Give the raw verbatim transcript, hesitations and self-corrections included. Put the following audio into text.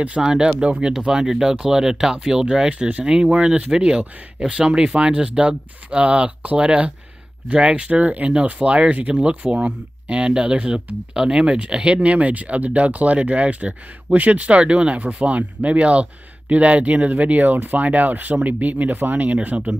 Get signed up. Don't forget to find your Doug Kalitta Top Fuel Dragsters. And anywhere in this video, if somebody finds this Doug uh, Kalitta Dragster in those flyers, you can look for them. And uh, there's a, an image, a hidden image of the Doug Kalitta Dragster. We should start doing that for fun. Maybe I'll do that at the end of the video and find out if somebody beat me to finding it or something.